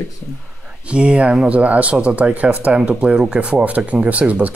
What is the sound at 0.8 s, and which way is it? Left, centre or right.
Speech, centre.